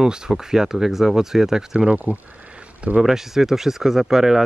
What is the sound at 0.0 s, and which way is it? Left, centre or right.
Speech, centre.